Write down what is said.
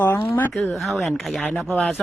องมาคือเฮาแว่นขยายเนาะ เพราะว่า